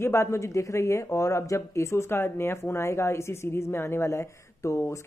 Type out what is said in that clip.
ये बात मुझे दिख रही है। और अब जब Asus का नया फ़ोन आएगा, इसी सीरीज़ में आने वाला है, तो उसके